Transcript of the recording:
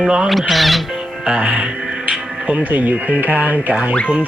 ร้องไห้แต่ ผมจะอยู่ข้างๆกายผม